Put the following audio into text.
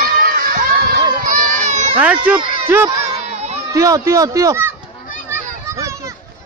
Ei, chup, chup. Tiyo, tiyo, tiyo.